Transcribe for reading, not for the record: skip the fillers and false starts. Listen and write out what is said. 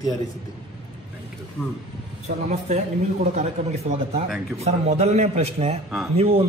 ಹರಿಸುತ್ತಿ. Thank you. Sir ನಮಸ್ತೆ, ನಿಮಗೂ ಕೂಡ ಕಾರ್ಯಕ್ರಮಕ್ಕೆ ಸ್ವಾಗತ. Thank you. Sir, ಮೊದಲನೇ ಪ್ರಶ್ನೆ, ನೀವು.